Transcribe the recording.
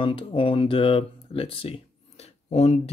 On the, let's see, on